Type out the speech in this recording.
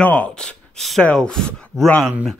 Not self-run.